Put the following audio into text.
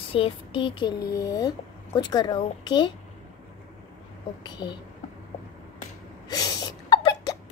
Safety के लिए कुछ कर रहा हूँ। Okay okay.